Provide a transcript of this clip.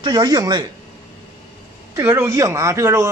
这叫硬肋，这个肉硬啊，这个肉。